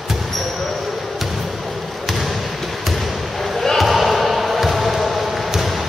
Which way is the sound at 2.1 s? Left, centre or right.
Centre.